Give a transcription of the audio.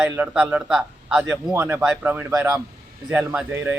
લડતા લડતા આજે હું અને ભાઈ પ્રવીણભાઈ રામ જેલમાં જઈ રહ્યા.